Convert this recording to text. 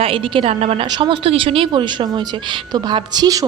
এদিকে রান্নাবান্না, সমস্ত কিছু নিয়েই পরিশ্রম হয়েছে। তো ভাবছি।